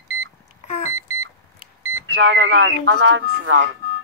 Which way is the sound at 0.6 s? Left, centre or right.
Left.